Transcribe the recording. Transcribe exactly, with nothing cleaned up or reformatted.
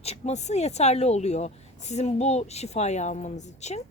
Çıkması yeterli oluyor sizin bu şifayı almanız için.